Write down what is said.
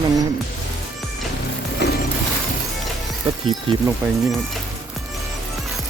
มันนะครับ ก็ถีบถีบลงไปอย่างนี้นะครับ